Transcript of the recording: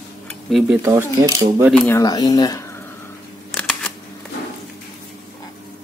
BB torchnya coba dinyalain ya.